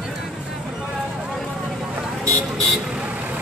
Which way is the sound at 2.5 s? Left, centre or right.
Centre.